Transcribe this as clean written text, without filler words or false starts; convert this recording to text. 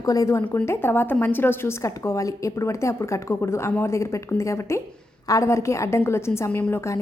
కట్టుకోలేదు అనుకుంటే తర్వాత మంచి రోజు చూసి కట్టుకోవాలి. ఎప్పుడు పడితే అప్పుడు కట్టుకోకూడదు. అమ్మవారి దగ్గర పెట్టుకుంది కాబట్టి ఆడవారికి అడ్డంకులు వచ్చిన సమయంలో కానీ.